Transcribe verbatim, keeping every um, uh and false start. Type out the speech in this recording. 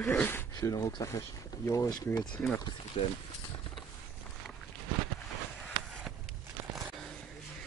Schöner Rucksack hast. Ja, ist gut. Ich möchte es verstehen.